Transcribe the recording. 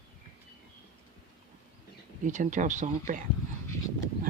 ดิฉันชอบ28